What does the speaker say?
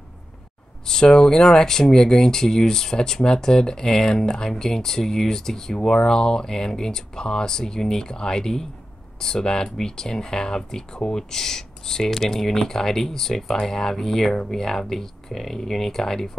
So in our action, we are going to use fetch method, and I'm going to use the URL and going to pass a unique ID so that we can have the coach saved in a unique ID. So if I have here, we have the unique ID for